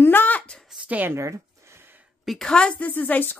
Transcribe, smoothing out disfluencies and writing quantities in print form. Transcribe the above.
Not standard, because this is a